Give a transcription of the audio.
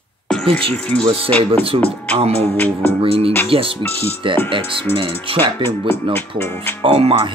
Bitch, if you a saber-tooth, I'm a Wolverine. And yes, we keep that X-Men trapping with no poles. On my